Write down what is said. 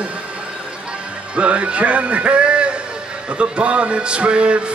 They can hear the bonnets red.